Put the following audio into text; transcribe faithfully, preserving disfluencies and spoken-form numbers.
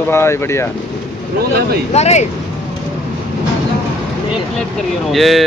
भाई बढ़िया। रोल है भाई, एक प्लेट करिए रोल। ये।